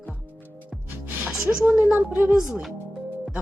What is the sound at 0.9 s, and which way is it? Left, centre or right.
Music, right.